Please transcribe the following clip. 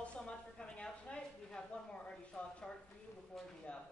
So much for coming out tonight. We have one more Artie Shaw chart for you before the